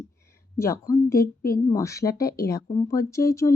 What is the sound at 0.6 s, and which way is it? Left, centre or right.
Speech, centre.